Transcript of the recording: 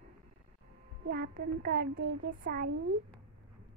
यहाँ पे हम कर देंगे सारी।